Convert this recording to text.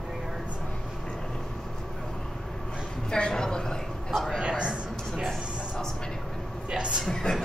Their yard, so. Very publicly, as we're aware. Yes. That's also my neighborhood. Yes.